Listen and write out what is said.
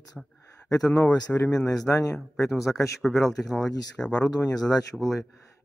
Это новое современное здание, поэтому заказчик выбирал технологическое оборудование. Задача была